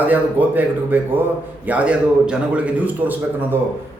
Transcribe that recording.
ಯಾವ್ದ್ಯಾವುದು ಗೋಪ್ಯಾಗಿ ಇಟ್ಕೋಬೇಕು, ಯಾವ್ದ್ಯಾವುದು ಜನಗಳಿಗೆ ನ್ಯೂಸ್ ತೋರಿಸ್ಬೇಕು ಅನ್ನೋದು.